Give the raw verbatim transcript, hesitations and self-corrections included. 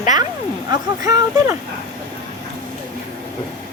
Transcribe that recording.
ดำเอาขาวๆติล่ะ